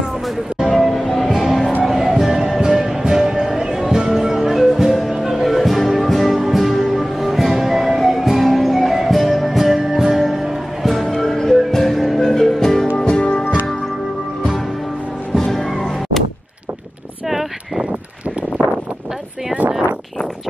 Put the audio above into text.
So that's the end of Kate's